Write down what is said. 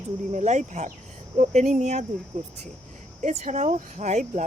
জুড়ি মেলাই ভার, ও এনিমিয়া দূর করছে। এছাড়াও হাই ব্লাড।